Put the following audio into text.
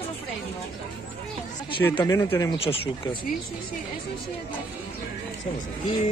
Sí, también no tiene mucho azúcar. Sí, eso sí es. Estamos aquí.